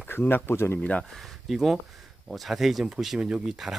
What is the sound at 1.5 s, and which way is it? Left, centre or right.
Speech, centre.